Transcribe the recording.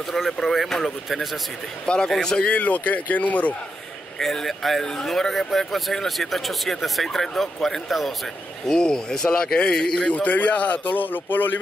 Nosotros le proveemos lo que usted necesite. Para conseguirlo, ¿qué número? El número que puede conseguirlo es 787-632-4012. Esa es la que es. Y usted viaja a todos los pueblos.